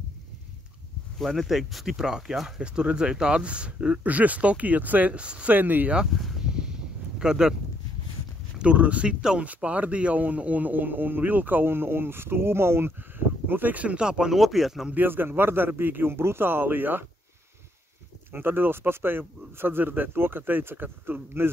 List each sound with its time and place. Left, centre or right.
1.1 s speech: centre
2.6 s speech: right
5.5 s a man's voice: right
6.1 s a sound: centre
6.4 s a sound: centre
7.2 s speech: centre
8.5 s a man's voice: right
13.5 s a man's voice: right
13.9 s speech: centre
14.3 s speech: centre
15.0 s speech: right
18.3 s speech: right